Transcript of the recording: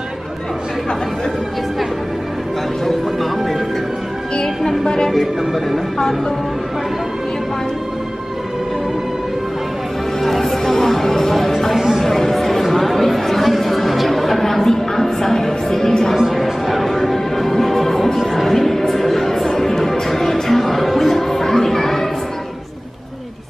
8 number है। 8 number है ना? हाँ, तो पढ़ लो ये 1 2। Around the outside of Sydney Tower. 45 minutes outside the entire tower with our friendly guides. Kita udah di